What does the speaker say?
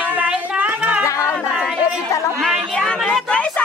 माइली आमाले।